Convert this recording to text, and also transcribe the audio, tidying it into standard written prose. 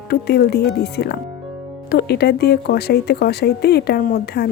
একটু তেল দিয়ে দিছিলাম। তো এটা দিয়ে কষাইতে কষাইতে এটার মধ্যে আমি